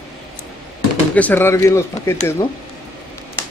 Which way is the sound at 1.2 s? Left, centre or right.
Centre.